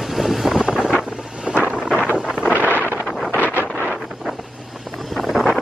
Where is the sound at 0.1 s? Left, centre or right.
Centre.